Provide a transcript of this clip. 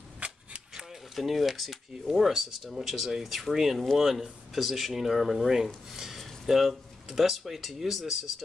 Try it with the new XCP Aura system, which is a 3-in-1 positioning arm and ring. Now, the best way to use this system